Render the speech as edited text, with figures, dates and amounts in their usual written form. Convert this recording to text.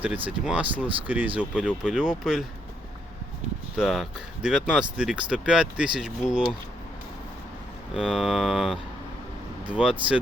30 масло, скрізь Opel, Opel, Opel. Так, 19 рік 105 тисяч було. 20.